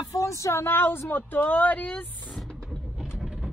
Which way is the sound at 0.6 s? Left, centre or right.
Left.